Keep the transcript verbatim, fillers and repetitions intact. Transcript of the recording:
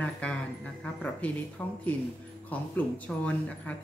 การนะคะประเพณีท้องถิ่นของกลุ่มชนนะคะ